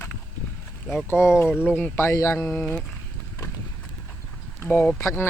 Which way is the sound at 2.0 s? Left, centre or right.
Left.